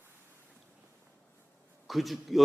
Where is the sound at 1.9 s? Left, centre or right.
Centre.